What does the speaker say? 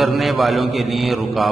गुजरने वालों के लिए रुकावट।